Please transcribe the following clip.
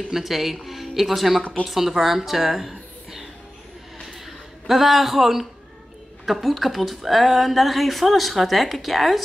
Meteen. Ik was helemaal kapot van de warmte. We waren gewoon kapot, kapot. Daarna ga je vallen, schat, hè? Kijk je uit.